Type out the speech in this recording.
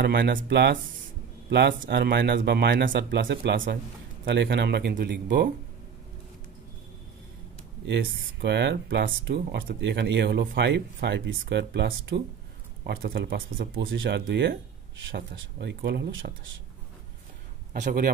আর minus plus, plus আর minus বা minus আর প্লাসে plus হয়। তাহলে এখানে আমরা কিন্তু লিখব এ square plus two, অর্থাৎ এখানে এ হলো 5, 5 square plus 2, অর্থাৎ হলো 5 5 25 আর 2 27, ইকুয়াল হলো 27। আশা করি।